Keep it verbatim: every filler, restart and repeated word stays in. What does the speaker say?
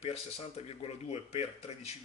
per sessanta virgola due per tredici.